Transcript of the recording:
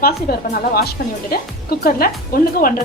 பாசிப்பருப்பை நல்லா வாஷ் பண்ணி விட்டுட்டு குக்கரில் 1க்கு 1.5.